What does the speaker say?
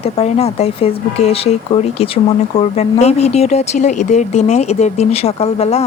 পারি না, তাই ফেসবুকে এসেই করি, কিছু মনে করবেন না। এই ভিডিওটা ছিল ঈদের দিনে, ঈদের দিন সকালবেলা।